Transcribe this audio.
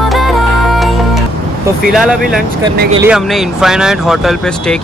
तो फिलहाल अभी लंच करने के लिए हमने इनफाइनाइट होटल पे स्टे।